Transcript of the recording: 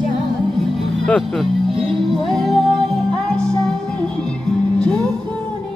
因为我已爱上你，祝福你。